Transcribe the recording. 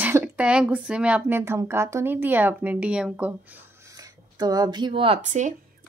लगता है गुस्से में आपने धमका तो नहीं दिया अपने डीएम को, तो अभी वो आपसे।